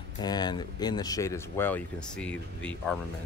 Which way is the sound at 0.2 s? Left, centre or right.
Centre.